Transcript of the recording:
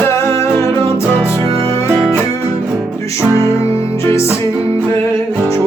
Atatürk'ün düşüncesinde.